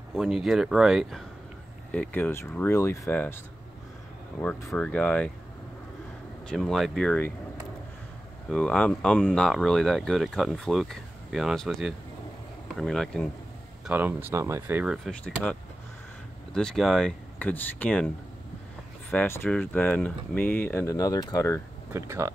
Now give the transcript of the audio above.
When you get it right, it goes really fast. I worked for a guy, Jim Liberi, who I'm not really that good at cutting fluke, to be honest with you. I mean, I can cut them. It's not my favorite fish to cut. But this guy could skin faster than me and another cutter could cut.